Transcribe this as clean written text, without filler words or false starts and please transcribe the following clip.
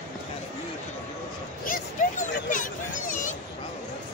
Yes, you're going to pay.